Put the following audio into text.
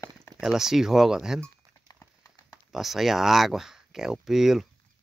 Ela se joga, tá vendo? Pra sair a água, que é o pelo.